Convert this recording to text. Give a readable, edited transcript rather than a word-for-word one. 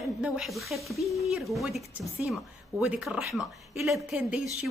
عندنا واحد الخير كبير، هو ديك التبسيمه، هو ديك الرحمة. الا كان دايز شي.